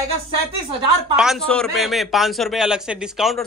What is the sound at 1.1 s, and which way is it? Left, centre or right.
A man's voice, centre.